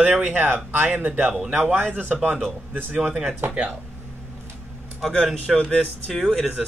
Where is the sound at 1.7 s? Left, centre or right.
Right.